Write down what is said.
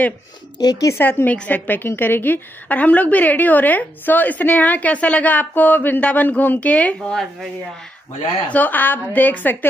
एक ही साथ mix packing करेगी और हम लोग भी रेडी हो रहे हैं। सो स्नेहा, कैसा लगा आपको वृंदावन घूम के? बहुत बढ़िया, मजा आया। सो आप देख सकते।